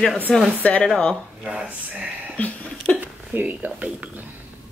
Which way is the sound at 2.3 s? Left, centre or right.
Left.